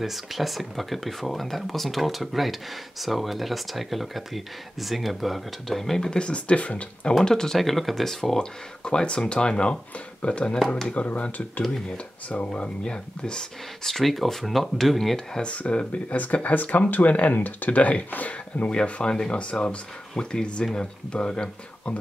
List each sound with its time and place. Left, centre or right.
0.0 s speech: centre; by 7.2 s left
7.2 s speech: centre
8.8 s speech: centre
15.4 s speech: left
18.7 s speech: left